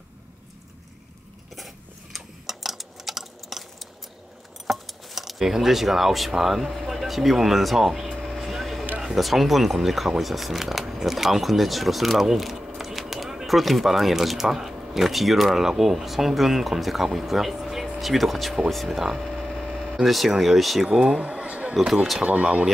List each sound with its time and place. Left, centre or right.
2.1 s a sound: centre
4.6 s speech: centre
20.8 s speech: centre